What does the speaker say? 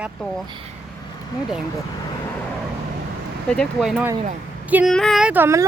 กัดโต มือแดงเบิด ได้จักถ้วยน้อยนี่ล่ะ กินมาเลยตอนมัน